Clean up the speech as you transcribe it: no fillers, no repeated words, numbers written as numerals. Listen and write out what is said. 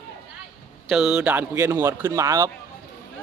เจอด่านเกวียนหวดขึ้นมาครับ